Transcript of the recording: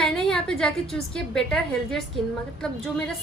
मैंने यहाँ पे जाके चूज किया better healthier skin, मतलब जो मेरा।